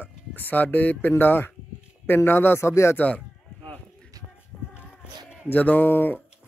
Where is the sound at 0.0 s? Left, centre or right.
Left.